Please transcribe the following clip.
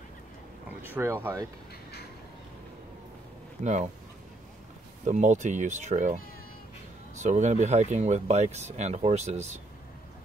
On the trail hike. No, the multi-use trail. So we're going to be hiking with bikes and horses.